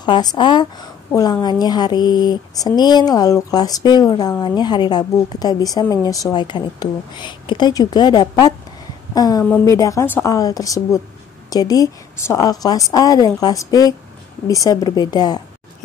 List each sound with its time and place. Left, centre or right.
0.0 s a woman's voice: centre